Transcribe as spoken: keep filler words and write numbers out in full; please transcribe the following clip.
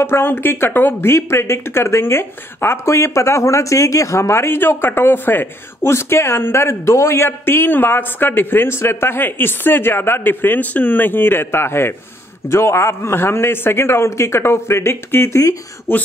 Round की cut off भी predict कर देंगे। आपको ये पता होना चाहिए कि हमारी जो कट ऑफ है उसके अंदर दो या तीन मार्क्स का डिफरेंस रहता है, इससे ज्यादा डिफरेंस नहीं रहता है। जो आप हमने सेकंड राउंड की cut off predict की थी उस।